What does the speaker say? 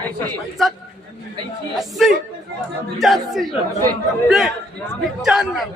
65, 80, 85, 90, 95।